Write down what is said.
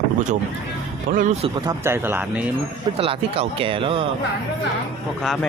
คุณผู้ชม ผมเลยรู้สึกประทับใจตลาดนี้มันเป็นตลาดที่เก่าแก่แล้วก็ พ่อค้าแม่